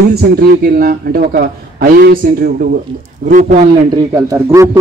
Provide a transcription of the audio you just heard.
Civils ఇంటర్వ్యూకి వెళ్ళినా, అంటే ఒక ఐఏఎస్ ఇంటర్వ్యూ, ఇప్పుడు గ్రూప్ 1 ఇంటర్వ్యూకి వెళ్తారు, గ్రూప్ 2.